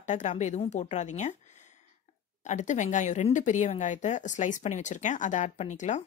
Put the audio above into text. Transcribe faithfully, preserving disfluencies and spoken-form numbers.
பட்டை கிராம்பு எதுவும் போட்டுறாதீங்க. அடுத்து வெங்காயம், ரெண்டு பெரிய வெங்காயத்தை ஸ்லைஸ் பண்ணி வச்சுருக்கேன், அதை ஆட் பண்ணிக்கலாம்.